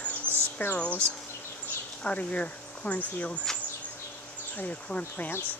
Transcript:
Sparrows out of your cornfield, out of your corn plants.